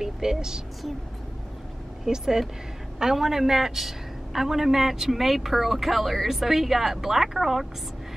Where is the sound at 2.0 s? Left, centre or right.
Centre.